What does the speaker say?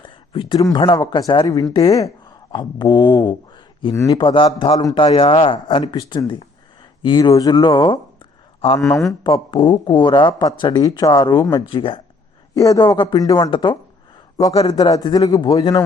విజృంభణ ఒక్కసారి వింటే అబ్బో ఇన్ని పదార్థాలుంటాయా అనిపిస్తుంది. ఈ రోజుల్లో అన్నం, పప్పు, కూర, పచ్చడి, చారు, మజ్జిగ, ఏదో ఒక పిండి వంటతో ఒకరిద్దరు అతిథులకి భోజనం.